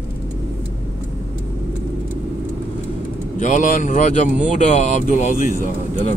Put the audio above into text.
Jalan Raja Muda Abdul Aziz. Jalan.